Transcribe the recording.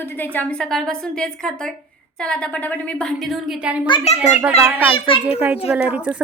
होती त्याची, आम्ही सकाळपासून तेच खातोय. चला आता पटापट मी भांडी धुवून घेते आणि मग तर बघा, कालचं जे काही ज्वेलरीचं.